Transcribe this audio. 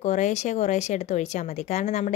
കുറേശ്ശെ കുറേശ്ശെ എടുത്ത് ഒഴിച്ചാൽ മതി. കാരണം നമ്മുടെ